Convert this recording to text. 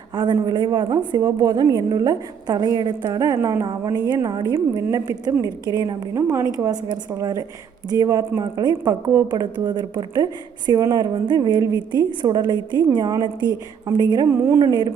அதன் விளைவாக தான் சிவபோதம் என்னுள்ள தலையெடுத்தாட நான் அவனையே நாடியும் விண்ணப்பித்தும் நிற்கிறேன் அப்படின்னு மாணிக்க வாசகர் சொல்கிறாரு. ஜீவாத்மாக்களை பக்குவப்படுத்துவதற் பொருட்டு சிவனார் வந்து வேள்வித்தீ, சுடலைத்தீ, ஞானத்தீ அப்படிங்கிற 3 நெருப்பு.